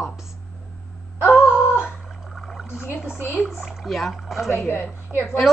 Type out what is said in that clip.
Oh! Did you get the seeds? Yeah. Okay, good. Here,